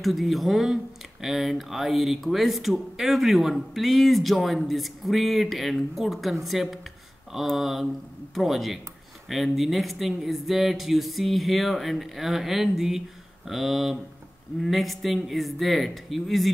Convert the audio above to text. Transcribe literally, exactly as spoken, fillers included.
To the home, and I request to everyone, please join this great and good concept uh, project. And the next thing is that you see here, and uh, and the uh, next thing is that you easily.